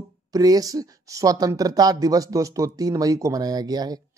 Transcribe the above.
Press स्वतंत्रता दिवस दोस्तों 3 मई को मनाया गया है।